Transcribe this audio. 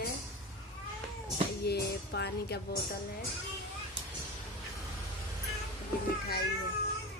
ये पानी का बोतल है, ये मिठाई है।